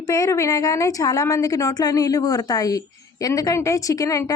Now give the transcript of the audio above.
పేరు వినగానే చాలామందికి నోట్లో నీళ్లు ఊరుతాయి. ఎందుకంటే చికెన్ అంటే.